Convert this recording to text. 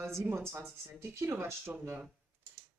27 Cent die Kilowattstunde.